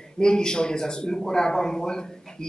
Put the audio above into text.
Mégis, ahogy ez az ő korában volt, így.